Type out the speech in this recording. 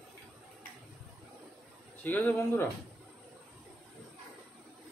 ঠিক আছে বন্ধুরা।